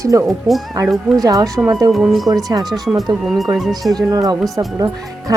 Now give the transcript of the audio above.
ছিল অপু, আর অপু যাওয়ার সময়তেও বমি করেছে, আসার সময়তেও বমি করেছে, সেই জন্য ওর অবস্থা পুরো।